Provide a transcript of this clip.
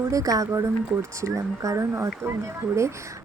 গা গরম করছিলাম, কারণ অত ভোরে।